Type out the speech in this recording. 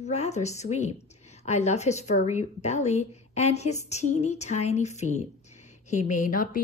rather sweet. I love his furry belly and his teeny tiny feet. He may not be